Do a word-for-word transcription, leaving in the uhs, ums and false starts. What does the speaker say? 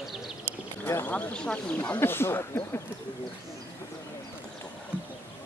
Ja, hartverzakking, man.